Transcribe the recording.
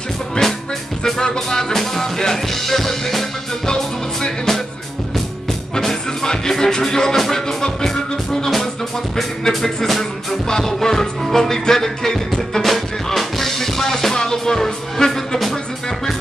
Forbidden written to verbalize and rhyme. Yeah. Mirror the image of those who would sit and listen. But this is my giving tree on the rhythm of bitter the fruit of wisdom. Once bitten, it fixes isms and follow words only dedicated to division. Raising class followers, live in the prison that we.